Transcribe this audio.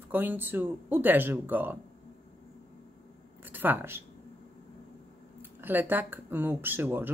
W końcu uderzył go w twarz. Ale tak mu przyłożył,